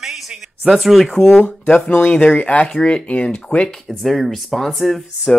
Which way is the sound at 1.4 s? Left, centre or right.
Left.